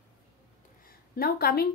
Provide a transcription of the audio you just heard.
Now coming